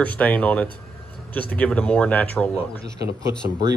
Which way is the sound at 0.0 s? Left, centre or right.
Centre.